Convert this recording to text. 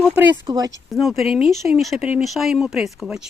Оприскувач. Знову перемішуємо і ще перемішаємо оприскувач.